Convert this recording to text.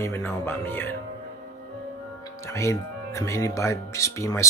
Even know about me yet. I'm hated by just being myself.